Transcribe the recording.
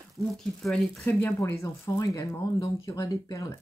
Ou qui peut aller très bien pour les enfants également. Donc, il y aura des perles.